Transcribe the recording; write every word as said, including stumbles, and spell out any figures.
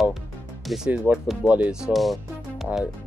This is what football is. So uh,